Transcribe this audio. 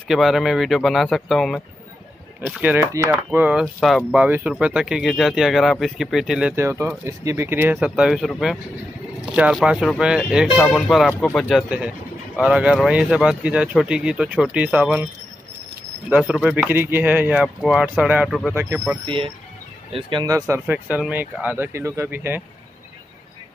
इसके बारे में वीडियो बना सकता हूँ मैं। इसके रेट ये आपको 22 रुपये तक की गिर जाती है अगर आप इसकी पेटी लेते हो तो। इसकी बिक्री है 27 रुपये, 4-5 रुपये एक साबुन पर आपको बच जाते हैं। और अगर वहीं से बात की जाए छोटी की, तो छोटी साबुन 10 रुपये बिक्री की है, ये आपको 8-8.5 रुपये तक की पड़ती है। इसके अंदर सर्फ एक्सेल में एक आधा किलो का भी है।